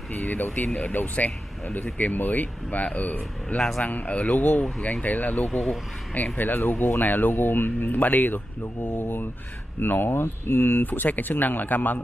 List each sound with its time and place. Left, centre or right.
0.3 s speech: left
10.9 s speech: left